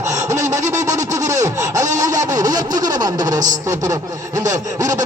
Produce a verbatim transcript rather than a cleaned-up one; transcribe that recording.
உம்மை மகிமைப்படுத்துகிறோம். அல்லேலூயா, உம்மை உயர்த்துகிறோம் ஆண்டவரே. ஸ்தோத்திரம். இந்த இருபத்தி.